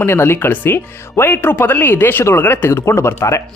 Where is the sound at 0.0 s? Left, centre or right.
Left.